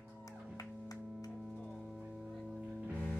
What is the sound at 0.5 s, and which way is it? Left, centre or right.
Music, left.